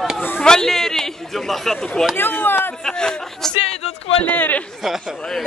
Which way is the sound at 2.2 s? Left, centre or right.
Left.